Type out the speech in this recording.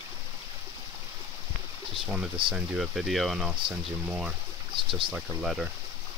Just wanted to send you a video and I'll send you more. It's just like a letter.